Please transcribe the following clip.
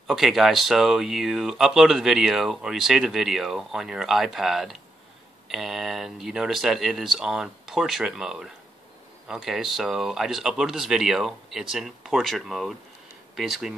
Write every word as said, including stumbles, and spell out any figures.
Okay guys, so you uploaded the video, or you saved the video on your iPad, and you notice that it is on portrait mode. Okay, so I just uploaded this video. It's in portrait mode. Basically